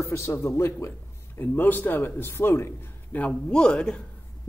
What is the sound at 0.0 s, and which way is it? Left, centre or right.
A man's voice, left.